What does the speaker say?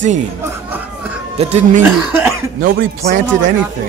That didn't mean nobody planted anything.